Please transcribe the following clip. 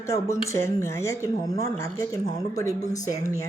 เจ้าเบิ่งแสงเหนือ ยายจันหอมนอนหลับ ยายจันหอมเลยบ่ได้เบิ่งแสงเหนือ